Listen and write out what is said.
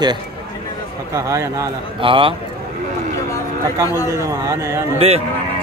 पक्का हाँ या ना? हाँ। पक्का मोल दे दो, हाँ ना या ना? दे।